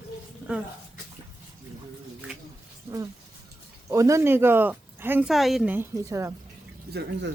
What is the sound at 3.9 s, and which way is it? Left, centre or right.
Speech, centre.